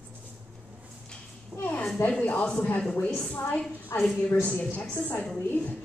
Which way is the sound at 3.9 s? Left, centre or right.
Left.